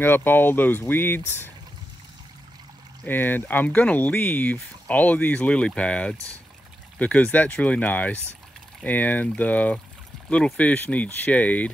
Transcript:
Up all those weeds, and I'm gonna leave all of these lily pads because that's really nice, and the little fish need shade.